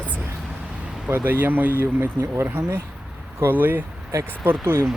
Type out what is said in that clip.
Подаємо її в митні органи, коли експортуємо.